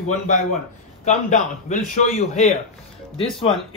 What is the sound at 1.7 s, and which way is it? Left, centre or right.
Speech, left.